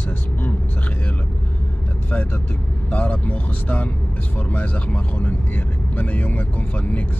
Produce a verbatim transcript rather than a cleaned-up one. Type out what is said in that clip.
Mm. Ik zeg je eerlijk. Het feit dat ik daar heb mogen staan is voor mij zeg maar gewoon een eer. Ik ben een jongen, ik kom van niks.